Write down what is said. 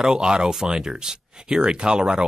Auto Finders. Here at Colorado